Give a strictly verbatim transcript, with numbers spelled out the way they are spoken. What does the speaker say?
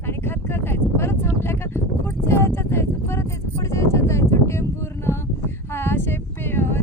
आणि खात खात जायचं. परत संपल्या का पुढच्या ह्याच्यात जायचं, परत यायचं, पुढच्या ह्याच्यात जायचं. टेंभुर्णा हा असे पे.